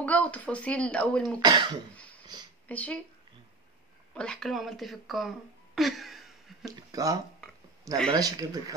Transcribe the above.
وتفاصيل أول مكالمة. ماشي، ولا احكي لهم عملت إيه في القاعة؟ القاعة؟ لا بلاش حكاية.